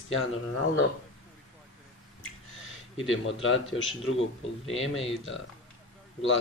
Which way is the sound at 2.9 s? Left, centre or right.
Left.